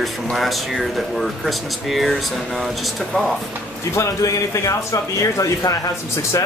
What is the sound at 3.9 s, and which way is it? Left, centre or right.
A man's voice, left.